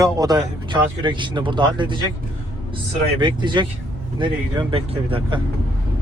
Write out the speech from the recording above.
O da kağıt kürek işini de burada halledecek. Sırayı bekleyecek. Nereye gidiyorum? Bekle bir dakika.